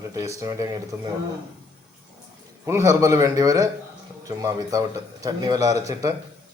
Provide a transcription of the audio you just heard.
ഒരു ടേസ്റ്റിന് വേണ്ടി അങ്ങ് എടുത്തന്നേ ഉള്ളൂ. ഫുൾ ഹെർബൽ വേണ്ടിയവർ ചുമ്മാ വിത്തൗട്ട് ചട്നി വല്ല അരച്ചിട്ട്.